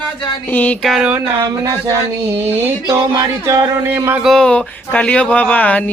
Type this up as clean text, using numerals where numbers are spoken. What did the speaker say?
জানি কারো নাম না জানি, তোমারই চরণে মাগো কালীয় ভবানী।